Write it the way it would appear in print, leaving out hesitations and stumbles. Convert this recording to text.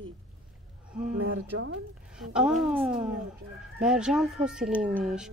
Mercan. Aa, mercan fosiliymiş.